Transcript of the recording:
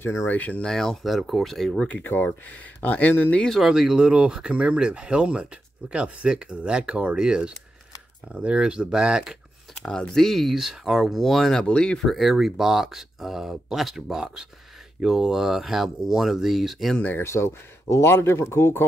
Generation Now. That, of course, a rookie card. And then these are the little commemorative helmet. Look how thick that card is. There is the back. These are one, I believe, for every box, blaster box. You'll have one of these in there. So a lot of different cool cards.